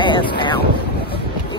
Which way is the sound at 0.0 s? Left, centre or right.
Centre.